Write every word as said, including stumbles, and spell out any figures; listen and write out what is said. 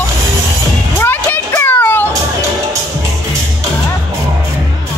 Work it, girl!